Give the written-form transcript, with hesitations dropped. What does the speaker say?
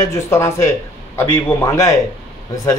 जिस तरह से अभी वो मांगा है।